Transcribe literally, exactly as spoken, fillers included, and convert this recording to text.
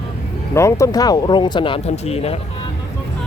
น้องต้นข้าวลงสนามทันทีนะฮะ